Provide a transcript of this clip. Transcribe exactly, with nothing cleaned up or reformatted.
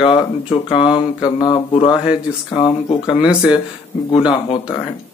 जो काम करना बुरा है, जिस काम को करने से गुनाह होता है।